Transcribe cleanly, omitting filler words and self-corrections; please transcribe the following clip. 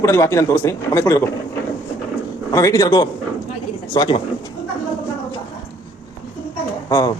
ಕೂಡ ನೀವು ಹಾಕಿ, ನಾನು ತೋರಿಸ್ತೀನಿ. ಅಮ್ಮ, ಎತ್ಕೊಳ್ಳಿ ರಘು. ಅಮ್ಮ, ವೆಯ್ಟ್ ಇದೆಯಾ ರಘು? ಸೊ ಹಾಕಿಮ್ಮ. ಹಾಂ.